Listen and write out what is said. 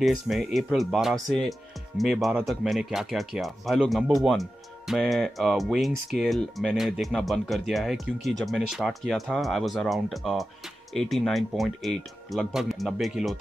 Days में अप्रैल 12 से मई 12 तक मैंने क्या क्या किया। भाई लोग, नंबर 1, मैं वेइंग स्केल मैंने देखना बंद कर दिया है, क्योंकि जब मैंने स्टार्ट किया था I was around 89.8, लगभग 90 किलो।